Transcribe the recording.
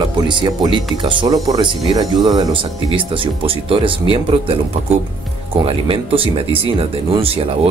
La policía política solo por recibir ayuda de los activistas y opositores miembros del UNPACU, con alimentos y medicinas, denuncia la voz.